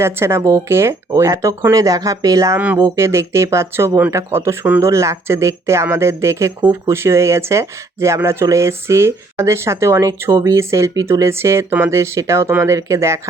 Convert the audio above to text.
যাচ্ছে না বউকে। ওই এতক্ষণে দেখা পেলাম বউকে, দেখতেই পাচ্ছ বোনটা কত সুন্দর লাগছে দেখতে। আমাদের দেখে খুব খুশি হয়ে গেছে যে আমরা চলে এসেছি। আমাদের সাথে অনেক ছবি সেলফি তুলেছে, তোমাদের সেটাও তোমাদেরকে দেখা।